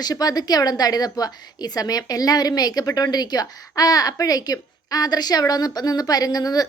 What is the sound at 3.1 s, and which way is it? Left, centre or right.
A woman's voice, left.